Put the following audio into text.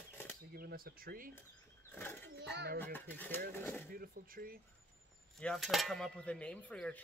They've given us a tree. Yeah. Now we're going to take care of this beautiful tree. You have to come up with a name for your